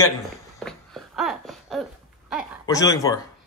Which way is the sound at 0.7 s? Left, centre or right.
Centre.